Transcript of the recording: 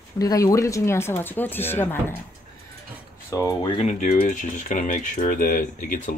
우리가 요리를 중이어서 가지고 dish가 많아요. So what you're gonna do is you're just gonna make sure that it gets a